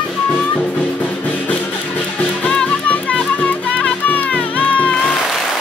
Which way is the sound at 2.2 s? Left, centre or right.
Left.